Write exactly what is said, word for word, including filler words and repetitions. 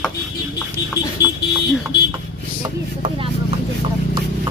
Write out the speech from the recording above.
देखि कति राम्रो मान्छे छ।